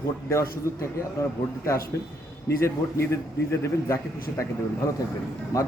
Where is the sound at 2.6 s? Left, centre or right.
Left.